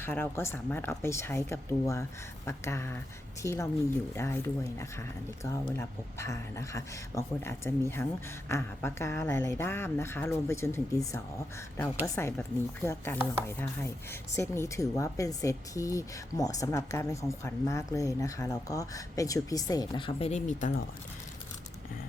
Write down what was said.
เราก็สามารถเอาไปใช้กับตัวปากกาที่เรามีอยู่ได้ด้วยนะคะ อันนี้ก็เวลาพกพานะคะ บางคนอาจจะมีทั้ง ปากกาหลาย ๆ ด้ามนะคะ รวมไปจนถึงดินสอ เราก็ใส่แบบนี้เพื่อกันรอยได้ เซตนี้ถือว่าเป็นเซตที่เหมาะสำหรับการเป็นของขวัญมากเลยนะคะแล้วก็เป็นชุดพิเศษนะคะ ไม่ได้มีตลอด